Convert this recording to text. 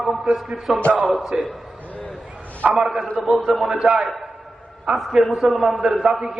Prescription দেওয়া হচ্ছে। আমার কাছে তো বলতে মনে চায়, আজকে মুসলমানদের জাতিকে।